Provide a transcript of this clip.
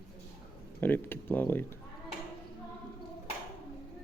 Рибки плавають.